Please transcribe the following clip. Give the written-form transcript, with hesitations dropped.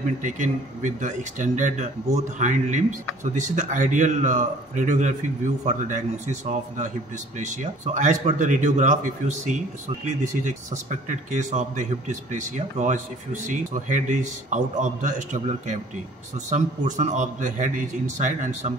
Been taken with the extended both hind limbs. So this is the ideal radiographic view for the diagnosis of the hip dysplasia. So as per the radiograph, if you see, so this is a suspected case of the hip dysplasia, because if you see, so head is out of the acetabular cavity. So some portion of the head is inside and some